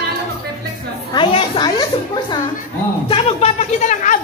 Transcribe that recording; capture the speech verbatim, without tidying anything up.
Ah, yes, ah, yes, of course, ah. Ah. Tsaka magpapakita ng.